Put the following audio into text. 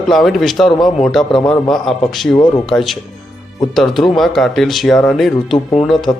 Climate વિસ્તારોમાં મોટા પ્રમાણમાં આ પક્ષીઓ રોકાય છે. ઉત્તર ધ્રુવમાં કાટેલ શિયાળાની ઋતુ પૂર્ણ થતાં.